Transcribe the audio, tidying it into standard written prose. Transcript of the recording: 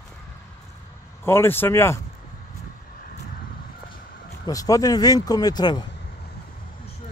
Koli sam ja? Gospodin Vinko mi treba.